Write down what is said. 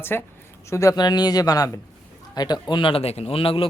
আছে, শুধু আপনারা নিয়ে যে বানাবেন। আর এটা ওড়নাটা দেখেন, ওড়নাগুলো।